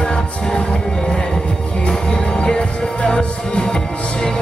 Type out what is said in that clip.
Around 10 with a headache kicking. Guess I fell asleep.